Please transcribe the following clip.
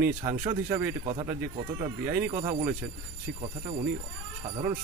সাংসদ হিসাবে এটা কথাটা যে কতটা বেআইনি কথা বলেছেন, সেই কথাটা উনি সাধারণ।